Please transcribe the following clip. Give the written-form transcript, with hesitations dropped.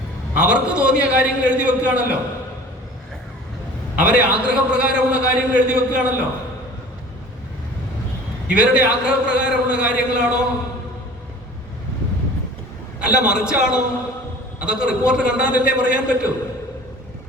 അവർക്ക് തോന്നിയ കാര്യങ്ങൾ എഴുതി വെക്കുകയാണല്ലോ. അവരെ ആഗ്രഹപ്രകാരമുള്ള കാര്യങ്ങൾ എഴുതി വെക്കുകയാണല്ലോ. ഇവരുടെ ആഗ്രഹപ്രകാരമുള്ള കാര്യങ്ങളാണോ അല്ല മറിച്ചാണോ? അതൊക്കെ റിപ്പോർട്ട് കണ്ടാലല്ലേ പറയാൻ പറ്റൂ.